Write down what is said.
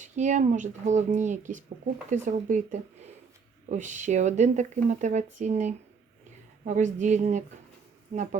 Є, може, головні якісь покупки зробити. Ось ще один такий мотиваційний роздільник на.